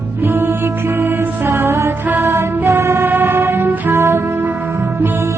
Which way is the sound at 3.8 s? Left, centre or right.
Right.